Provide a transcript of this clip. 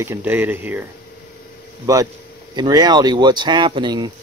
Data here. But in reality, what's happening